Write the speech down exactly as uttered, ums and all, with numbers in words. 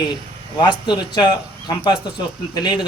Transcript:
వాస్తు రీత్యా కంపాస్తో చూస్తుంది తెలియదు.